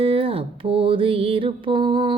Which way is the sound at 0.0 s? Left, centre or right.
Right.